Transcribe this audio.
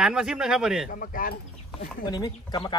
ารมาซิมนะครับวันนี้ กรรมการ วันนี้มีกรรมกา